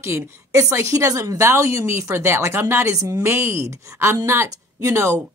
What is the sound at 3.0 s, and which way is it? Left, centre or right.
Speech, right.